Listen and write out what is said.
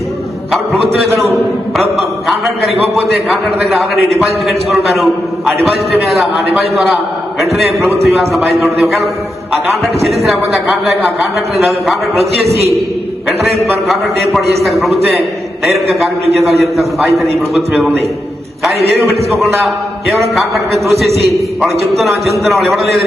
కాబట్టి ప్రభుత్వం ఇతను కాంట్రాక్ట్ గారికి ఇవ్వకపోతే కాంట్రాక్ట్ దగ్గర ఆల్రెడీ డిపాజిట్ కట్టుకుని ఉంటారు. ఆ డిపాజిట్ ద్వారా వెంటనే ప్రభుత్వం ఇవ్వాల్సిన బాధ్యత ఉంటుంది. ఒకవేళ ఆ కాంట్రాక్ట్ చెల్లించలేకపోతే ఆ కాంట్రాక్ట్ రద్దు చేసి వెంటనే మన కాంట్రాక్ట్ ఏర్పాటు చేస్తే ప్రభుత్వమే డైరెక్ట్ గా కార్మికుల జీతాలు చెల్లించాల్సిన బాధ్యత ఈ ప్రభుత్వం మీద ఉంది. కానీ ఏమీ పట్టించుకోకుండా కేవలం కాంట్రాక్ట్ మీద తోసేసి వాళ్ళకి చెప్తున్నా చెందుతున్నా వాళ్ళు ఇవ్వడం లేదని.